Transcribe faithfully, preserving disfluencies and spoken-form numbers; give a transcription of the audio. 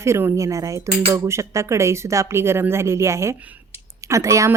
फिरवून घेणार आहे. तुम्ही बघू शकता, कढईसुद्धा आपली गरम झालेली आहे. आता यामध्ये.